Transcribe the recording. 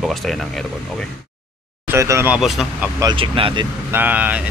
Bukas tayo ng aircon. Okay. So ito na mga boss, no? Actual check natin na.